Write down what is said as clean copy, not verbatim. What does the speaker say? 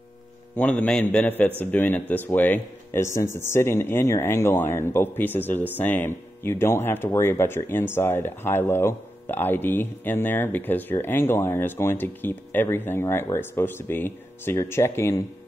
One of the main benefits of doing it this way is since it's sitting in your angle iron, both pieces are the same, you don't have to worry about your inside high-low, the ID in there, because your angle iron is going to keep everything right where it's supposed to be. So you're checking